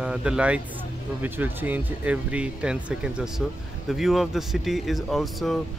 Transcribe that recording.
The lights which will change every 10 seconds or so. The view of the city is also